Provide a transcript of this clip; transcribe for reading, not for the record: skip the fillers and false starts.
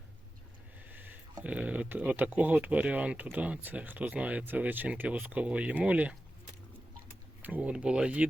Отакого от варіанту, да, це, хто знає, це личинки воскової молі. От була.